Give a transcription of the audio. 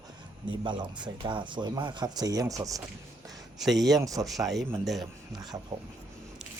นี่บาลองเซกาสวยมากครับ สียังสดใส สียังสดใสเหมือนเดิมนะครับผม